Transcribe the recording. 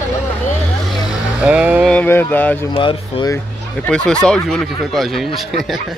Ah, verdade, o Mário foi. Depois foi só o Júnior que foi com a gente.